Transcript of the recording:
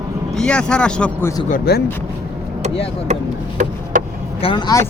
বিয়া ছাড়া সব কিছু করবেন, বিয়া করবেন না, কারণ আজ।